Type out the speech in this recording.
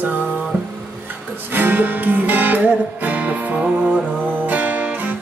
'Cause you look even better than the photo.